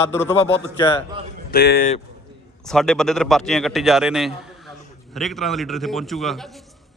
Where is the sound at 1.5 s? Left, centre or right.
Left.